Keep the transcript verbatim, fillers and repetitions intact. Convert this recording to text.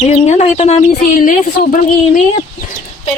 Ayun nga, nakita namin yung sili sa sobrang init.